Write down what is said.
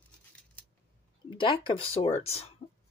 deck of sorts.